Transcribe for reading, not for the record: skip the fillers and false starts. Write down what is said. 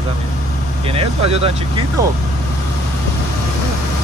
Tiene espacio tan chiquito.